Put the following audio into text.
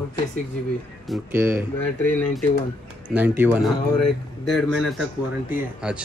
56 GB. Battery 91. 91. और एक 1.5 महीने तक वारंटी है।